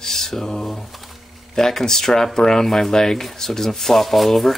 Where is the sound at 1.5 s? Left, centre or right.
Centre.